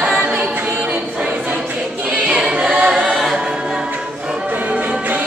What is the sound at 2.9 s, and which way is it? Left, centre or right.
Choir, centre.